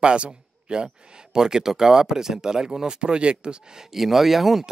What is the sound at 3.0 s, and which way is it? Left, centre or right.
Speech, right.